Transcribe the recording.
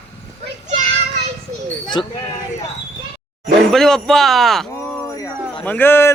Ganpati Bappa Mangal.